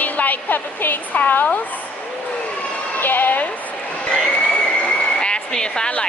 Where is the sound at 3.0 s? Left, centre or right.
Left.